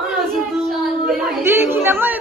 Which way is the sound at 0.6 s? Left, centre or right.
Centre.